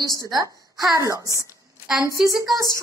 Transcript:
Leads to the hair loss. And physical